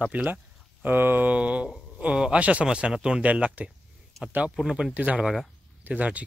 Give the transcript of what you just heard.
आपल्याला अशा समस्यांना तोंड द्यायला लागते. आता पूर्णपणे ते झाड बघा, ते झाडची.